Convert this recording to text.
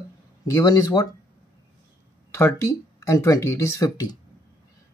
Given is what? 30 and 20, it is 50.